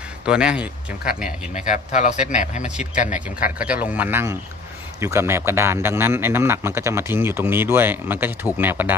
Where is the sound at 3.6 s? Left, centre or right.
Centre.